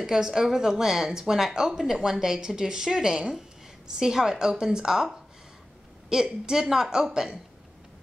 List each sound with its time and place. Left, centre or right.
0.0 s speech: centre